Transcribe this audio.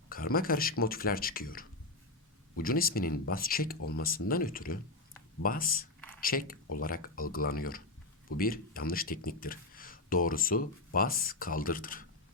Karma karışık motifler çıkıyor. Ucun isminin bas çek olmasından ötürü bas çek olarak algılanıyor. Bu bir yanlış tekniktir. Doğrusu bas kaldırdır.